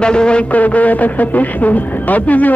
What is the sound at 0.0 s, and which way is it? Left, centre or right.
Speech, centre.